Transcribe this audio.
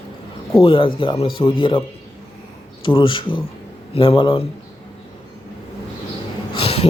কই আজকে আমরা সৌদি আরব, তুরস্ক, লেবানন।